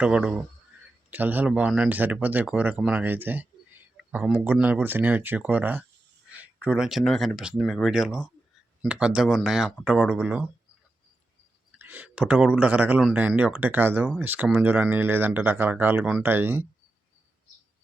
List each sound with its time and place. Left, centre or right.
0.0 s speech: centre
11.8 s speech: centre